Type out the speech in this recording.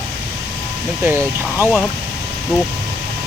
ตั้งแต่เช้าอะครับ ดู